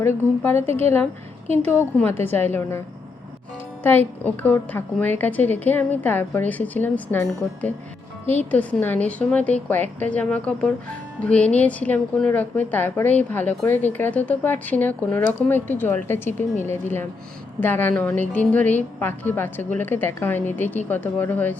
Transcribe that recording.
ঘুম পাড়াতে গেলাম, কিন্তু ও ঘুমাতে চাইলো না। তাই ওকে ওর ঠাকুমায়ের কাছে রেখে আমি তারপরে এসেছিলাম স্নান করতে। এই তো স্নানের সময়তেই কয়েকটা জামা কাপড় ধুয়ে নিয়েছিলাম কোনো রকমে, তারপরে এই ভালো করে নিকড়াতে তো পারছি না, কোনো রকমে একটু জলটা চিপে মেলে দিলাম। দাঁড়ানো, অনেক দিন ধরেই পাখির বাচ্চাগুলোকে দেখা হয়নি, দেখি কত বড় হয়েছে।